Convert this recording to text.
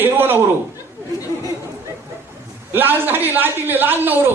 हिरवो नवरो, लाल साडी लाल टिकली लाल नवरो.